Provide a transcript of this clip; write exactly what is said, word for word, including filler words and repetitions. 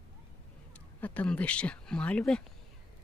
А там вище мальви.